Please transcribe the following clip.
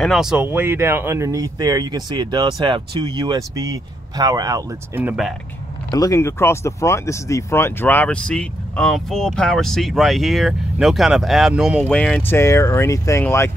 And also way down underneath there, you can see it does have two USB power outlets in the back. And looking across the front, this is the front driver's seat. Full power seat right here. No kind of abnormal wear and tear or anything like